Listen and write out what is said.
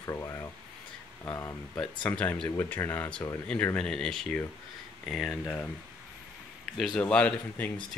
For a while, but sometimes it would turn on, so an intermittent issue. And there's a lot of different things.